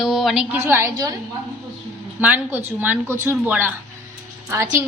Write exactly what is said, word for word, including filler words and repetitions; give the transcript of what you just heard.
তো অনেক কিছু আয়োজন। মানকচু, মানকচুর বড়া আর চিংড়ি।